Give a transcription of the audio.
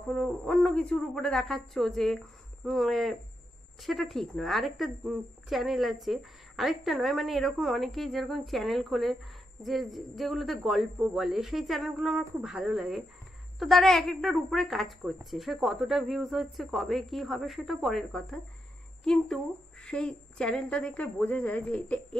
কখনো অন্য কিছুর উপরে দেখাচ্ছ যে সেটা ঠিক নয়। আরেকটা চ্যানেল আছে, আরেকটা নয় মানে এরকম অনেকেই যেরকম চ্যানেল খোলে যেগুলোতে গল্প বলে, সেই চ্যানেলগুলো আমার খুব ভালো লাগে। তো তারা এক একটার উপরে কাজ করছে, সে কতটা ভিউজ হচ্ছে, কবে কি হবে সেটা পরের কথা, কিন্তু সেই চ্যানেলটা দেখলে বোঝা যায় যে এটা।